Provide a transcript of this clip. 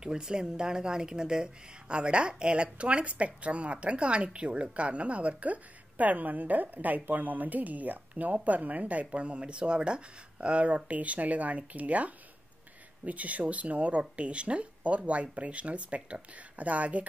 മോളിക്യൂൾസിൽ എന്താണ് കാണിക്കുന്നത്? അവിടെ ഇലക്ട്രോണിക് സ്പെക്ട്രം മാത്രം കാണിക്കുകയുള്ളൂ. കാരണം അവർക്ക് permanent dipole moment ഇല്ല, no permanent dipole moment. So അവിടെ റൊട്ടേഷണൽ കാണിക്കില്ല, which shows no rotational or vibrational spectrum. അതാകെ.